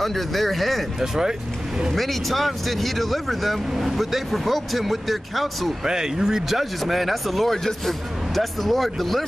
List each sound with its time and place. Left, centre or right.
0.0 s speech: centre
0.9 s speech: centre
2.0 s speech: centre
5.9 s speech: centre